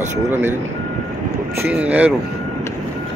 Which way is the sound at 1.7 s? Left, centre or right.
Centre.